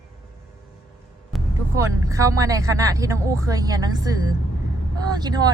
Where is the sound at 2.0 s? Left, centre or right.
Centre.